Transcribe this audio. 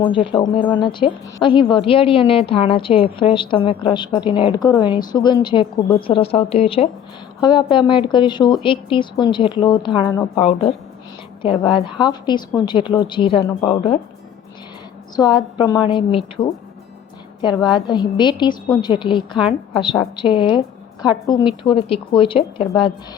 જેટલા ઉમેરવાના છે. અહીં વરિયાળી અને ધાણા છે ફ્રેશ તમે ક્રશ કરીને એડ કરો, એની સુગંધ છે ખૂબ જ સરસ આવતી હોય છે. હવે આપણે આમાં એડ કરીશું 1 ટીસ્પૂન જેટલો ધાણાનો પાવડર, ત્યારબાદ હાફ ટીસ્પૂન જેટલો જીરાનો પાવડર, સ્વાદ પ્રમાણે મીઠું, ત્યારબાદ અહીં 2 ટીસ્પૂન જેટલી ખાંડ. આ શાક છે એ ખાટું, મીઠું અને તીખું હોય છે. ત્યારબાદ